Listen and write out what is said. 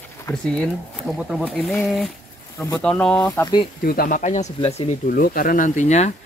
Bersihin rumput-rumput ini, rumput tono, tapi diutamakan yang sebelah sini dulu karena nantinya